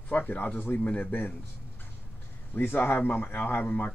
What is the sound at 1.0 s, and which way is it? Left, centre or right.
Speech, left.